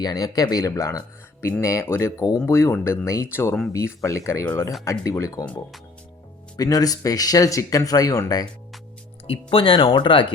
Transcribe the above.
ബിരിയാണിയൊക്കെ അവൈലബിൾ ആണ്. പിന്നെ ഒരു കോംബോയും ഉണ്ട്, നെയ്ച്ചോറും ബീഫ് പള്ളിക്കറിയും ഉള്ളൊരു അടിപൊളി കോംബോ. പിന്നെ ഒരു സ്പെഷ്യൽ ചിക്കൻ ഫ്രൈയും ഉണ്ടേ. ഇപ്പോൾ ഞാൻ ഓർഡർ.